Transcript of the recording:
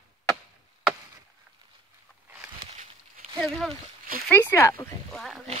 Here, let me hold it. Face it up. Okay. What? Okay.